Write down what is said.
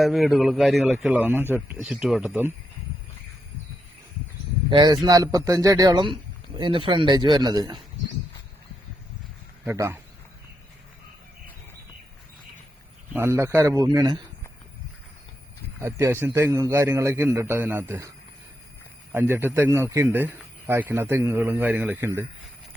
വീടുകളും കാര്യങ്ങളൊക്കെ ഉള്ളതാണ് ചുറ്റുവട്ടത്തും. ഏകദേശം 45 അടിയോളം ഇതിന് ഫ്രണ്ടേജ് വരുന്നത് കേട്ടോ. നല്ല കരഭൂമിയാണ്. അത്യാവശ്യം തെങ്ങും കാര്യങ്ങളൊക്കെ ഉണ്ട് കേട്ടോ അതിനകത്ത്. 5-8 തെങ്ങൊക്കെ ഉണ്ട്, കായ്ക്കുന്ന തെങ്ങുകളും കാര്യങ്ങളൊക്കെ ഉണ്ട്.